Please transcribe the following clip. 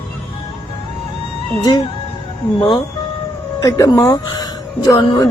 যে মা, একটা মা জন্ম।